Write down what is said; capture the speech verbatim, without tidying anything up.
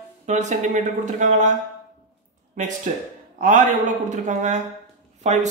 Twelve centimetre கொடுத்துருக்காங்களா? Next R எவ்வளோ கொடுத்துருக்காங்க? ஃபைவ்.